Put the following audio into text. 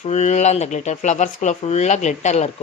ஃபுல்லாக அந்த கிளிட்டர் ஃப்ளவர்ஸ்குள்ளே ஃபுல்லாக கிளிட்டரில் இருக்கும்.